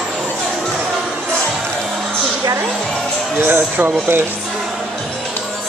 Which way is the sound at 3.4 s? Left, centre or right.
Right.